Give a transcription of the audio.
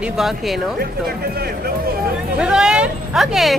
The volcano. So we're going? Okay.